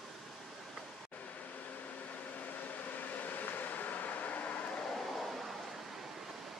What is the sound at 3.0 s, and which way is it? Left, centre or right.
Vehicle, left.